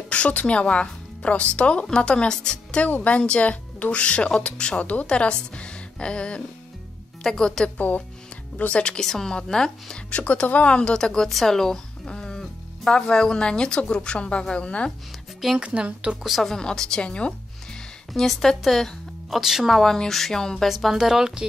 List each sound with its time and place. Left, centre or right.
0.1 s a woman's voice: left
7.7 s speech: left
9.0 s a woman's voice: centre
10.1 s speech: left
15.6 s a woman's voice: right
16.4 s a woman's voice: centre
18.1 s speech: centre
19.3 s speech: centre
19.7 s a woman's voice: centre
20.6 s speech: centre